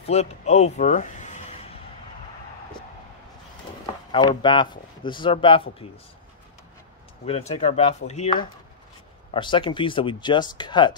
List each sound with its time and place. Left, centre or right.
0.0 s a sound: left
4.1 s speech: centre
7.2 s speech: left